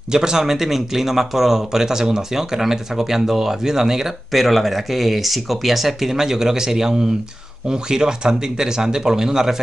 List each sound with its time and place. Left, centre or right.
0.1 s speech: right
4.3 s speech: centre